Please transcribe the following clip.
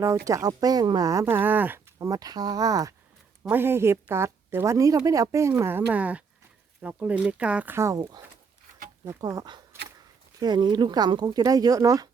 เราจะเอาแป้งหมามาเอามาทา ไม่ให้เห็บกัด แต่วันนี้เราไม่ได้เอาแป้งหมามา เราก็เลยไม่กล้าเข้า แล้วก็ แค่นี้ลุงกำคงจะได้เยอะเนาะ